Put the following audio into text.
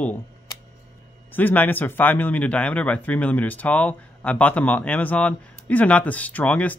So these magnets are 5mm diameter by 3 millimeters tall. I bought them on Amazon. These are not the strongest.